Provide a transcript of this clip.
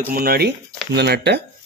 அதுக்கு முன்னாடி இந்த நட்டை